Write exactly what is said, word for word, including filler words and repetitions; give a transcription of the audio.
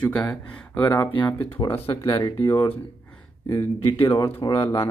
चुका है। अगर आप यहाँ पे थोड़ा सा क्लैरिटी और डिटेल और थोड़ा लाना।